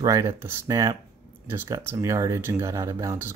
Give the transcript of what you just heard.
Right at the snap, just got some yardage and got out of bounds.